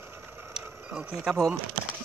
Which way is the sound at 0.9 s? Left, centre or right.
Centre.